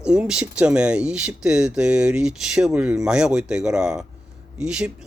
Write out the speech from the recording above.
음식점에 20대들이 취업을 많이 하고 있다 이거라. 20.